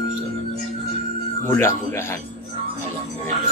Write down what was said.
Mudah-mudahan. Alhamdulillah.